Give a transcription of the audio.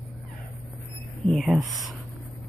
Yes.